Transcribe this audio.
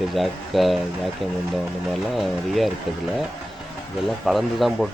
ஜாக்கை முந்தம் அந்த மாதிரிலாம் நிறையா இருக்குது. இதில் இதெல்லாம் கலந்து தான் போட்டு.